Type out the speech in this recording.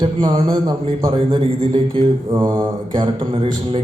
ാണ് നമ്മൾ ഈ പറയുന്ന രീതിയിലേക്ക് ക്യാരക്ടർ നരേഷനിലേക്ക്.